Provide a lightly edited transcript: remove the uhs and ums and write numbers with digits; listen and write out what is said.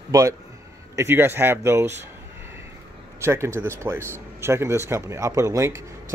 But if you guys have those, check into this place. Check into this company. I'll put a link to